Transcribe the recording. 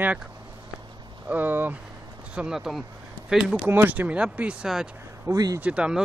Nejak som na tom Facebooku, môžete mi napísať, uvidíte tam.